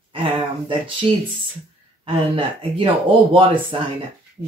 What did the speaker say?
That cheats and, you know, all water sign.